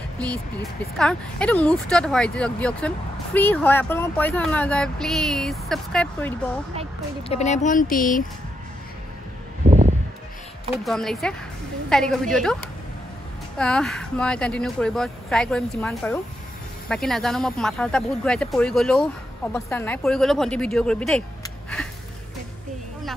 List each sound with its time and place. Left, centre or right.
0.3 s speech: centre
7.2 s speech: left
9.7 s a sound: right
10.7 s speech: centre
13.6 s speech: centre
21.4 s a sound: centre